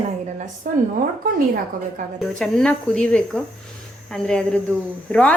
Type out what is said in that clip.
ಚೆನ್ನಾಗಿರಲ್ಲ. ಸೊ ನೋಡ್ಕೊಂಡು ನೀರು ಹಾಕೋಬೇಕಾಗೋದು. ಚೆನ್ನಾಗಿ ಕುದಿಬೇಕು. ಅಂದರೆ ಅದರದ್ದು ರಾ.